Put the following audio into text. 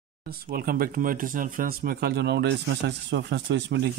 Welcome back to my channel friends. मैं कल जो राउंड है इसमें सक्सेस हुआ फ्रेंड्स। तो इसमें देखिए।